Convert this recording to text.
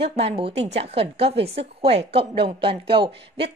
Ban bố tình trạng khẩn cấp về sức khỏe cộng đồng toàn cầu, viết.